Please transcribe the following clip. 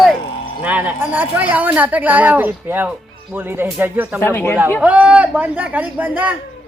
ના ના. આ ના ચોય આવો નાટક લાયા હો. પેલી ભેવ બોલી રહી જજો, તમને તમે બોલાવો. ઓય, બંધા ઘડીક બંધા.